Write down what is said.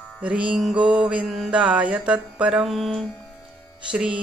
ह्रीं गोविन्दाय तत्परं. श्री.